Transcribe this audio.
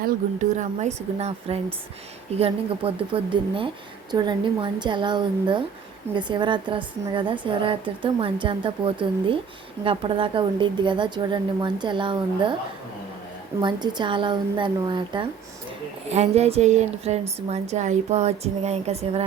గుంటూరు అమ్మాయి సుగుణ ఫ్రెండ్స్. ఇగండి ఇంకా పొద్దు పొద్దున్నే చూడండి మంచు ఎలా ఉందో. ఇంకా శివరాత్రి వస్తుంది కదా, శివరాత్రితో మంచు అంతా పోతుంది. ఇంకా అప్పటిదాకా ఉండిద్ది కదా. చూడండి మంచు ఎలా ఉందో, మంచు చాలా ఉందన్నమాట. ఎంజాయ్ చేయండి ఫ్రెండ్స్, మంచు అయిపోవచ్చిందిగా ఇంకా శివరాత్రి.